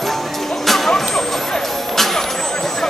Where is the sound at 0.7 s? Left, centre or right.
Centre.